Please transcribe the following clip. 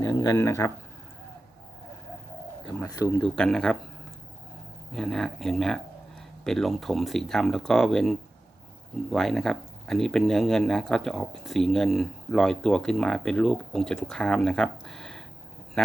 เนื้อเงินนะครับ เดี๋ยวมาซูมดูกันนะครับ เนี่ยนะเห็นไหมฮะเป็นลงถมสีดำแล้วก็เว้น ไว้นะครับ อันนี้เป็นเนื้อเงินนะก็จะออกเป็นสีเงินลอยตัวขึ้นมาเป็นรูปองค์จตุคามนะครับ